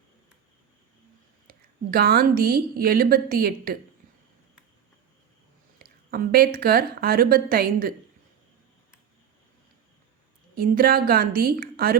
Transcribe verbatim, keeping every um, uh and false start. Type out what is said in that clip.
காந்தி எழுபத்தி எட்டு, அம்பேத்கர் அறுபத்தைந்து, இந்திரா காந்தி அறு.